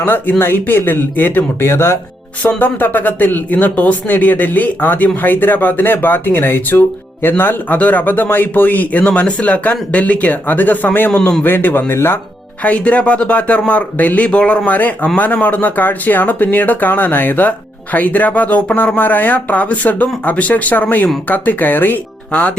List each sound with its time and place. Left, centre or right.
0.0 s speech: left
1.6 s speech: left
2.4 s speech: left
11.1 s speech: left
11.4 s speech: left
12.6 s speech: left
14.3 s speech: left
18.9 s speech: left
22.3 s speech: left